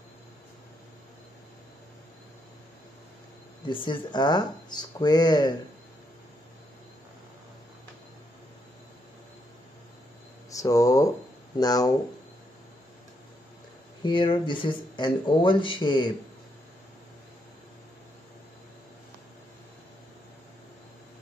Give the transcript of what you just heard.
This is a square. So now here this is an oval shape.